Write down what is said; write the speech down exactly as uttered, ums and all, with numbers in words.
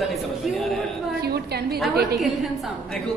नहीं समझ में नहीं आ रहा यार। Cute can be irritating. I want to kill him sometimes. देखो।